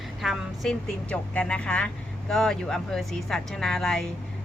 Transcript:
ทำสิ้นตีนจกกันนะคะ ก็อยู่อำเภอศรีสัชนาลัย